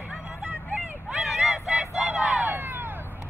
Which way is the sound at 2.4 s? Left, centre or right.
Right.